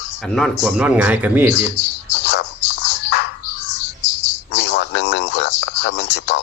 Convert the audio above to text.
อันนอนขวมนอนหงายก็มีติ ครับ มีฮอด11พุ่นละถ้ามันสิเป่า